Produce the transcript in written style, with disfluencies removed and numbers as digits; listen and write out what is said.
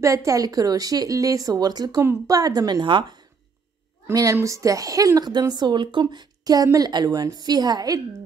تاع الكروشي اللي صورت لكم بعض منها. من المستحيل نقدر نصور لكم كامل الألوان، فيها.